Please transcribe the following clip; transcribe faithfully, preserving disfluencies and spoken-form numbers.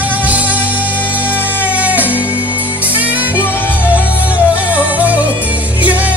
Whoa, yeah.